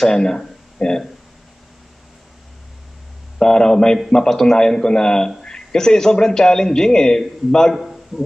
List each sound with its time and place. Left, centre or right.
0.0 s a man's voice: centre
3.3 s a man's voice: centre
7.7 s a sound: centre